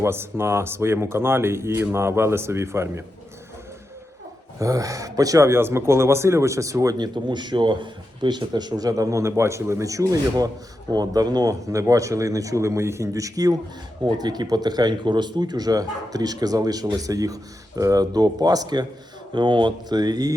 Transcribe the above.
Вас на своєму каналі і на Велесовій фермі. Почав я з Миколи Васильовича сьогодні, тому що пишете, що вже давно не бачили, не чули його. От, давно не бачили і не чули моїх індючків, от, які потихеньку ростуть, уже трішки залишилося їх до Паски. От, і